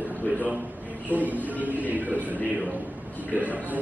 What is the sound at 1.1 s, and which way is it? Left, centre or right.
Speech, left.